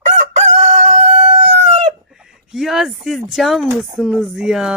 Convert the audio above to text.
Ya siz can mısınız ya?